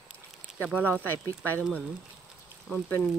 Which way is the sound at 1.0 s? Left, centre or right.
Left.